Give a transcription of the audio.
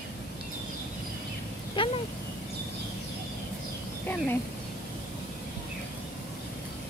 Kene. Kene.